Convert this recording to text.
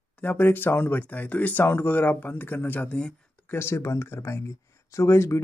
तो यहाँ पर एक साउंड बजता है। तो इस साउंड को अगर आप बंद करना चाहते हैं तो कैसे बंद कर पाएंगे। So guys, video.